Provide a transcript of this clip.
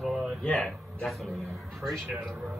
Yeah, definitely, man. Appreciate it, bro.